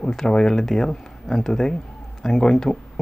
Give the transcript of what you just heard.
UltraVioletDL, and today I'm going to